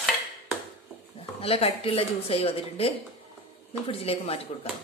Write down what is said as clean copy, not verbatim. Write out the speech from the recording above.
നല്ല കട്ടിയുള്ള ജ്യൂസായി വന്നിട്ടുണ്ട്. ഇത് ഫ്രിഡ്ജിലേക്ക് മാറ്റി കൊടുക്കാം.